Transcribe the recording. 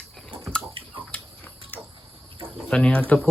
ตอนนี้นะตัว